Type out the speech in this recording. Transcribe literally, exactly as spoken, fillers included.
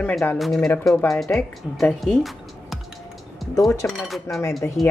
मैं डालूंगी मेरा प्रोबायोटिक दही, दो चम्मच जितना मैं दही।